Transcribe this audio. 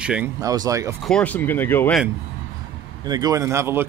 I was like, of course I'm going to go in. I'm going to go in and have a look.